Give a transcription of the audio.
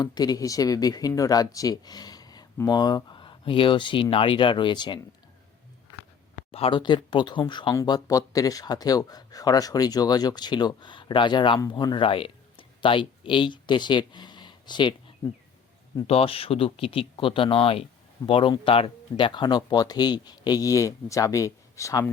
মন্ত্রী হিসেবে বিভিন্ন রাজ্যে মহিষী নারীরা রয়েছেন। ভারতের প্রথম সংবাদপত্রের সাথেও সরাসরি যোগাযোগ ছিল রাজা রামমোহন রায়ের। তাই এই দেশের দশ শুধু কৃতজ্ঞতা নয়, বরং তার দেখানো পথেই এগিয়ে যাবে সামনে।